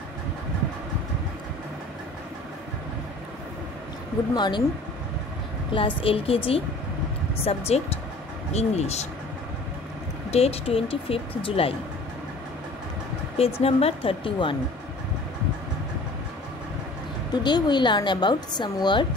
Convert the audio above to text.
Good morning. Class LKG, subject English. Date 25th July. Page number 31. Today we learn about some word.